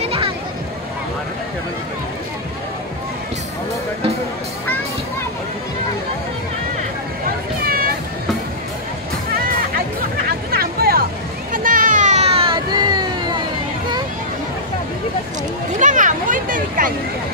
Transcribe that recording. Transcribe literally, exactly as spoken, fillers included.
아, 누나 안 보인다니까.